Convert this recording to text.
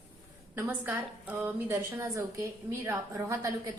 नमस्कार, मी दर्शना जवके. मी रोहा तालुक्यातून.